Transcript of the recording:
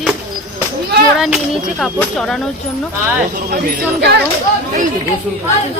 জোড়া নিয়ে নিয়েছে কাপড় চড়ানোর জন্য, ভীষণ গরম।